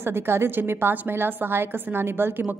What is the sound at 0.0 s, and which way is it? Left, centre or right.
A woman's voice, right.